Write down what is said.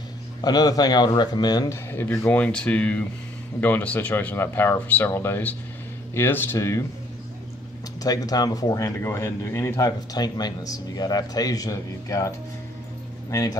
Another thing I would recommend if you're going to go into a situation without power for several days is to take the time beforehand to go ahead and do any type of tank maintenance. If you got Aiptasia, if you've got any